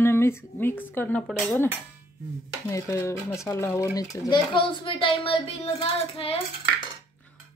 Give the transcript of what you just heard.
Mix करना पड़ेगा ना, नहीं तो मसाला वो नीचे। देखो, उसमें टाइमर भी लगा रखा है।